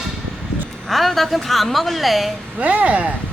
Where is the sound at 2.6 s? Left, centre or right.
Right.